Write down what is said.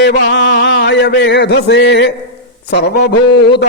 ദേവായ വേധസേ സർവഭൂത.